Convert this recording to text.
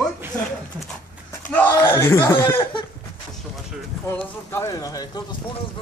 Nein! Das ist schon mal schön. Oh, das wird geil nachher. Ich glaube, das Foto ist.